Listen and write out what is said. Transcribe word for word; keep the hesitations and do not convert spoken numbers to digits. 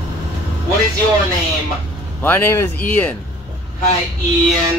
What is your name? My name is Ian. Hi, Ian.